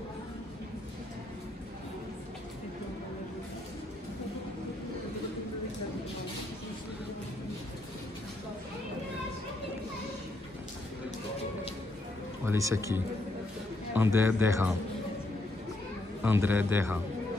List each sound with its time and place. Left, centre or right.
12.4 s a man's voice: centre
16.2 s a man's voice: centre